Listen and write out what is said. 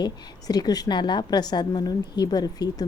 श्रीकृष्णाला प्रसाद म्हणून ही बर्फी.